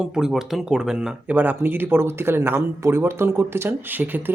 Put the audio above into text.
পরিবর্তন করবেন না। এবার আপনি যদি পরবর্তীকালে নাম পরিবর্তন করতে চান, সেক্ষেত্রে।